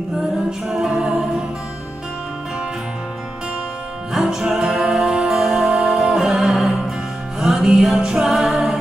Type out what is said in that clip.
But I'll try. I'll try. Honey, I'll try.